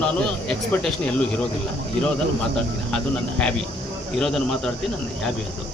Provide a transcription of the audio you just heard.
ನಾನು ಎಕ್ಸ್ಪೆಕ್ಟೇಷನ್ ಎಲ್ಲೂ ಇರೋದಿಲ್ಲ, ಇರೋದನ್ನು ಮಾತಾಡ್ತೀನಿ. ಅದು ನನ್ನ ಹ್ಯಾಬಿ. ಇರೋದನ್ನು ಮಾತಾಡ್ತೀನಿ, ನನ್ನ ಹ್ಯಾಬಿ ಅದು.